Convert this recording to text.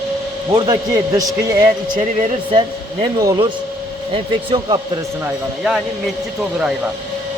Buradaki dışkıyı eğer içeri verirsen ne mi olur? Enfeksiyon kaptırırsın hayvana. Yani metrit olur hayvan.